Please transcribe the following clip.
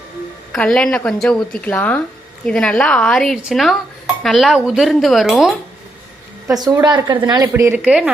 கடலெண்ணெய் கொஞ்சம் ஊற்றிக்கலாம். இது நல்லா ஆறிடுச்சுன்னா நல்லா உதிர்ந்து வரும். இப்போ சூடாக இருக்கிறதுனால இப்படி இருக்குது.